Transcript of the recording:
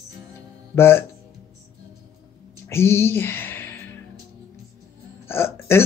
But he...